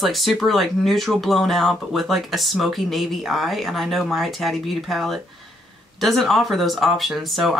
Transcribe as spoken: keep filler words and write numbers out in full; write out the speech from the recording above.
Like super like neutral blown out, but with like a smoky navy eye, and I know my Tati Beauty palette doesn't offer those options, so.